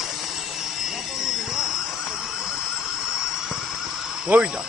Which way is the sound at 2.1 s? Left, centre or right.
Centre.